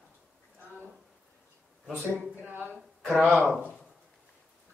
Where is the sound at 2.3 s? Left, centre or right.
Right.